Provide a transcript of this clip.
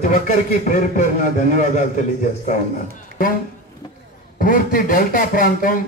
ప్రతి ఒక్కరికి పేరు పేరున ధన్యవాదాలు తెలియజేస్తా ఉన్నాను. పూర్తి డెల్టా ప్రాంతం.